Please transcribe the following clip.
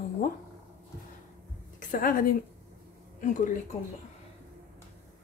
هو ديك الساعة غادي نقول لكم.